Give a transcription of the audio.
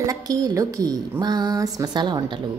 Lucky లోకి mass masala వంటలు.